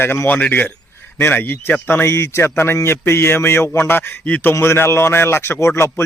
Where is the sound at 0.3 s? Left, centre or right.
Left.